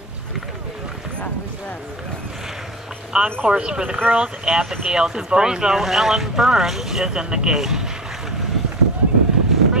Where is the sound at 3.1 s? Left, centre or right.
Centre.